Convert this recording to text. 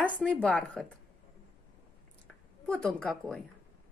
Красный бархат. Вот он какой.